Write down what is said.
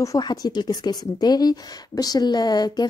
شوفوا حطيت الكسكاس نتاعي باش.